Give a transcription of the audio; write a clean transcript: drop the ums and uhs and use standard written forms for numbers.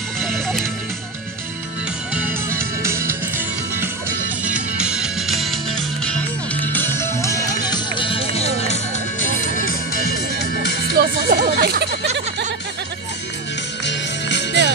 Slow motion.